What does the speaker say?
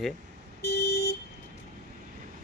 हे.